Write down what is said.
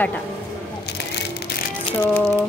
So.